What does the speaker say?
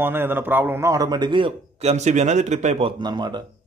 ఏదైనా ప్రాబ్లం ఉన్నా ఆటోమేటిక్గా ఎంసీబీ అనేది ట్రిప్ అయిపోతుంది అనమాట.